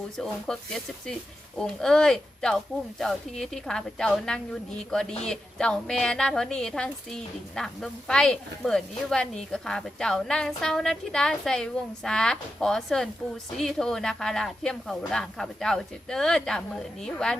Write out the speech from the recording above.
องค์ครบ74องค์เอ้ย เจ้าภูมิเจ้าที่ที่ข้าพเจ้านั่งอยู่นี้ก็ดี เจ้าแม่นาธรณีทั้งสี่ดินน้ำลมไฟเมื่อนี้วันนี้ก็ข้าพเจ้านางเศร้านัทธิดาใส่วงศาขอเชิญปู่ศรีโทนาคราชเทียมเขาร่างข้าพเจ้าเจเด้อจากมื่อนี้วัน